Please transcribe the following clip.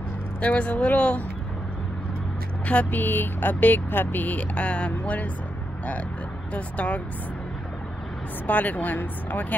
There was a little puppy, a big puppy. What is those dogs? Spotted ones. Oh, I can't.